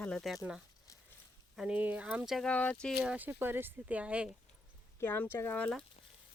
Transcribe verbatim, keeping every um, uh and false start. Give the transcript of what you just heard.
झालं त्यांना. आणि आमच्या गावाची अशी परिस्थिती आहे की आमच्या गावाला.